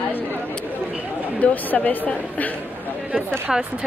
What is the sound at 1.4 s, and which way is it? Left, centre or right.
A woman's voice, left.